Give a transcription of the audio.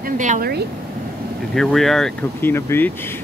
And Valerie. And here we are at Coquina Beach.